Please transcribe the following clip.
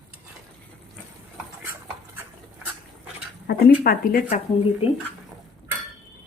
आता मी पातेल्यात टाकून घेते.